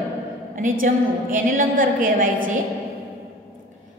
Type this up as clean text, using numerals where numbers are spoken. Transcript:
અને જમવું એને લંગર કહેવાય છે.